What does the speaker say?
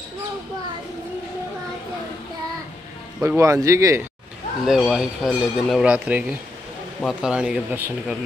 भगवान जी के। ले भाई, पहले दिन नवरात्रि के माता रानी के दर्शन कर।